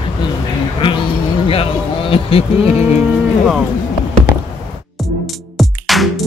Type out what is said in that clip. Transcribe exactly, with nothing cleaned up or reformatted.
No.